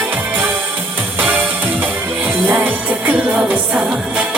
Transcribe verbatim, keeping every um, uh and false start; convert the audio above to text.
나이트클럽에서.